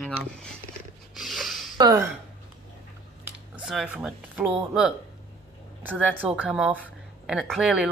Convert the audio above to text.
Hang on. Sorry for my floor. Look. So that's all come off, and it clearly